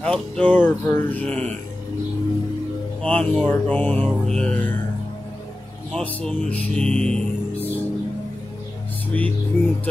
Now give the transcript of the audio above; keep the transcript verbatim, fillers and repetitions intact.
Outdoor version. Lawnmower going over there. Muscle machines. Sweet Punta.